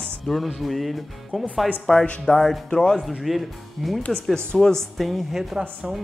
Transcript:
Dor no joelho. Como faz parte da artrose do joelho, muitas pessoas têm retração.